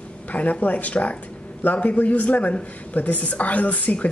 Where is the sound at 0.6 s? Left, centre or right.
Left.